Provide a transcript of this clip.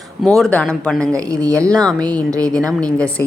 மோர் தானம் பண்ணுங்கள். இது எல்லாமே இன்றைய தினம் நீங்கள்.